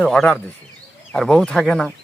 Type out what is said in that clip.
Order দিছে, আর বউ থাকে না।